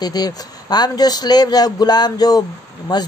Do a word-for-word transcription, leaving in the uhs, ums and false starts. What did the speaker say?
थे। हम जो स्लेव है, गुलाम जो।